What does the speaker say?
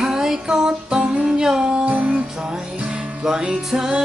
ท้ายก็ต้องยอมปล่อยเธอ